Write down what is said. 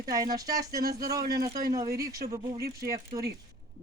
Вітаю на щастя, на здоров'я, на той новий рік, щоб був ліпший, як торік.